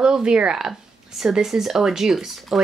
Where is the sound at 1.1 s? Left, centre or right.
Centre.